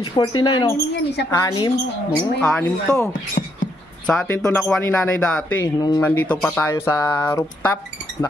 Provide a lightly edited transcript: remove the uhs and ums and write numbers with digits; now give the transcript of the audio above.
49, oh. Anim yan, isa pa. Anim? Oo, anim to. Sa atin to nakuha ni nanay dati nung nandito pa tayo sa rooftop.